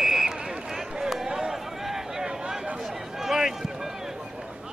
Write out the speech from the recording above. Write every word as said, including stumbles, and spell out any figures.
Dwayne.